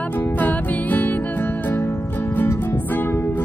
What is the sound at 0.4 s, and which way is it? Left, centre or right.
Music, left.